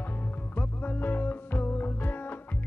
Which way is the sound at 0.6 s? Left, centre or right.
Left.